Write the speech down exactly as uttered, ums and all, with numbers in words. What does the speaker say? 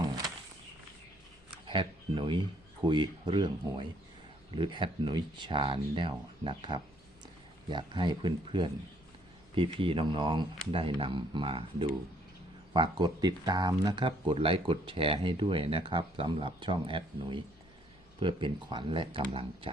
แอดหนุยคุยเรื่องหวย หรือแอดหนุย Channel นะครับ อยากให้เพื่อนๆ พี่ๆ น้องๆ ได้นำมาดู ฝากกดติดตามนะครับ กดไลค์กดแชร์ให้ด้วยนะครับสำหรับช่องแอดหนุย เพื่อเป็นขวัญและกำลังใจ